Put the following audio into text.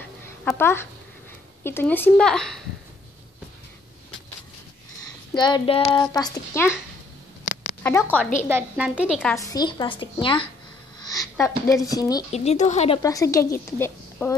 apa itunya sih, Mbak? Nggak ada plastiknya. Ada kok, Dik, nanti dikasih plastiknya. Dari sini ini tuh ada plastiknya gitu deh. Oh.